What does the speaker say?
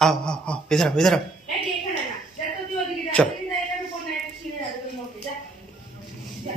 आओ आओ आओ, इधर आओ, इधर आओ, चलो।